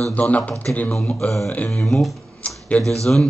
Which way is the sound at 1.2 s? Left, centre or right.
Centre.